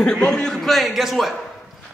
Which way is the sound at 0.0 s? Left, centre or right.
Centre.